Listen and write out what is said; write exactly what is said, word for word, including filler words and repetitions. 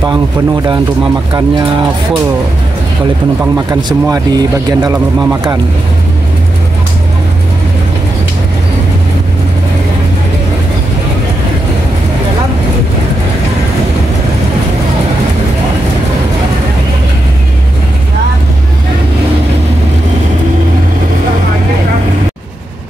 Penumpang penuh dan rumah makannya full oleh penumpang makan semua di bagian dalam rumah makan.